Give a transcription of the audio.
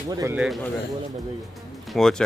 खुले वगैरह वो चेक।